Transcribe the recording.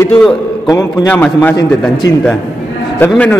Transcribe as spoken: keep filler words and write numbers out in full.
Itu kamu punya masing-masing tentang cinta. Tapi menurut.